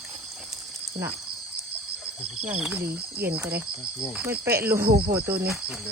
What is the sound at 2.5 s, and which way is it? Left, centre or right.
Speech, centre.